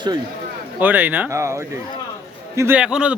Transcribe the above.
ওটাই না? হ্যাঁ, ওইটাই। কিন্তু এখনো।